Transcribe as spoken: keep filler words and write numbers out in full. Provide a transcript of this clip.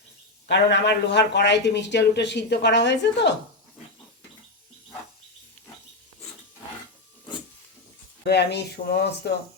কারণ আমার লোহার কড়াইতে মিষ্টি আলুটা সিদ্ধ করা হয়েছে তো। আমি সমস্ত।